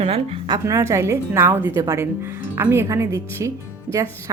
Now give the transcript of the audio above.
আপনারা চাইলে নাও দিতে পারেন। আমি এখানে দিচ্ছি জাস্ট।